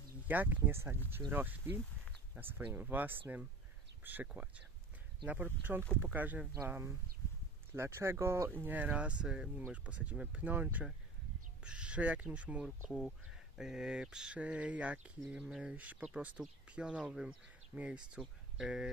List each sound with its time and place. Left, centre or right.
0.3 s speech: right
6.6 s speech: right
8.5 s speech: right
12.9 s speech: centre